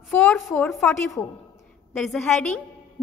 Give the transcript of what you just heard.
4 4 44. There is a heading.